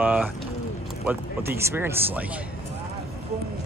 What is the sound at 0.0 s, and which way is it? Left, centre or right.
Bird, centre.